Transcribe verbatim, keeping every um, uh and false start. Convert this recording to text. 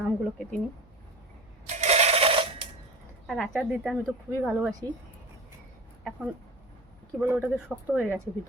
আমগুলো কেটে নিই। আর আচার দিতে আমি তো খুবই ভালোবাসি। এখন কি বলবো, ওটাকে শক্ত হয়ে গেছে ভিতর।